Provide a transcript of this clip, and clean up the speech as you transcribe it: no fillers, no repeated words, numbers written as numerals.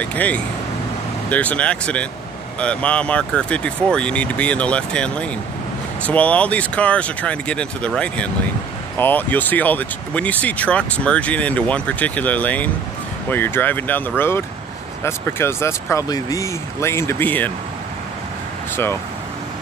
Hey, there's an accident at mile marker 54, you need to be in the left-hand lane. So while all these cars are trying to get into the right-hand lane, you'll see when you see trucks merging into one particular lane while you're driving down the road, that's because that's probably the lane to be in. So.